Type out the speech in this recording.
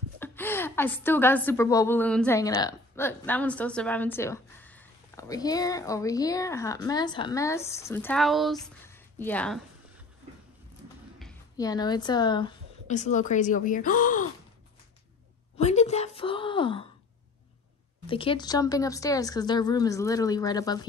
I still got Super Bowl balloons hanging up. Look, that one's still surviving too. Over here, over here, hot mess, hot mess, some towels. Yeah. Yeah, no, it's a little crazy over here. When did that fall? The kids jumping upstairs because their room is literally right above here.